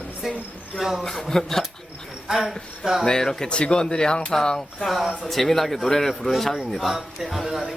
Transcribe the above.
네, 이렇게 직원들이 항상 재미나게 노래를 부르는 샵입니다.